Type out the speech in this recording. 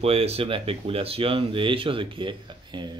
Puede ser una especulación de ellos de que